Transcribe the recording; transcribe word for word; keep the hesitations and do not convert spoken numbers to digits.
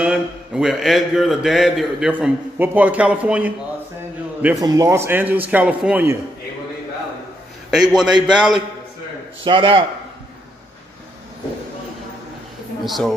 And we have Edgar, the dad. They're, they're from what part of California? Los Angeles. They're from Los Angeles, California. eight one eight Valley. eight one eight Valley. Yes, sir. Shout out. And so.